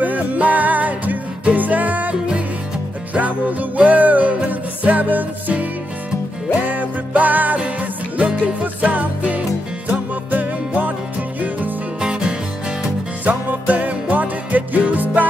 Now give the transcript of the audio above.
Am I to disagree? I travel the world and the seven seas. Everybody's looking for something. Some of them want to use you. Some of them want to get used by.